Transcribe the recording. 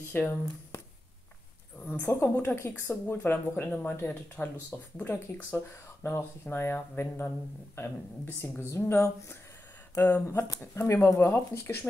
Ich Vollkornbutterkekse geholt, weil am Wochenende meinte, er hätte total Lust auf Butterkekse. Und dann dachte ich, naja, wenn dann ein bisschen gesünder. Haben mir mal überhaupt nicht geschmeckt.